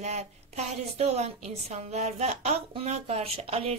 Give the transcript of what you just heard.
Pəhrizdə olan insanlar və ağ una qarşı allergik.